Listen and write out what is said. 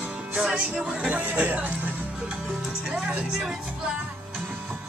Guys. Sing it with Yeah. Let our spirits fly.